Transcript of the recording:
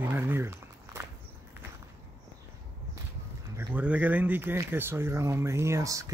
Primer nivel. Recuerde que le indiqué que soy Ramón Mejías, que